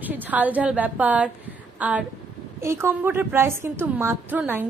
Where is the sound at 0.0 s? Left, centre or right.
Centre.